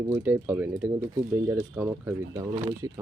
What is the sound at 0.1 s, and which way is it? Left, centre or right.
Speech, centre.